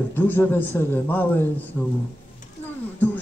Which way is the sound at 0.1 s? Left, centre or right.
Centre.